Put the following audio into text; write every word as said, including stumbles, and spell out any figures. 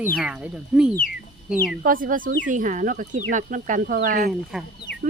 สี่ห้าเลยเดี๋ยวนี้ นี่แม่น ก็สิว่าศูนย์สี่หาเนาะก็คิดมักน้ำกันเพราะว่า แม่นค่ะ